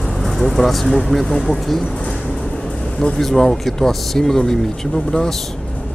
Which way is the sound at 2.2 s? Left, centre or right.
Centre.